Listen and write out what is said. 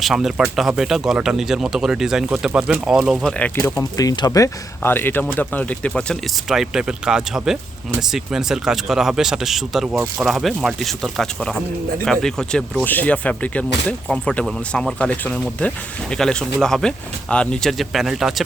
সামনের পার্টটা হবে এটা, গলাটা নিজের মতো করে ডিজাইন করতে পারবেন। অল ওভার একই রকম প্রিন্ট হবে। আর এটার মধ্যে আপনারা দেখতে পাচ্ছেন স্ট্রাইপ টাইপের কাজ হবে, মানে সিকোয়েন্সের কাজ করা হবে, সাথে সুতার ওয়ার্ক করা হবে, মাল্টি সুতার কাজ করা হবে। ফ্যাব্রিক হচ্ছে ব্রোশিয়া ফ্যাব্রিকের মধ্যে, কমফোর্টেবল, মানে সামার কালেকশনের মধ্যে এই কালেকশনগুলো হবে। আর নিচের যে প্যানেলটা আছে,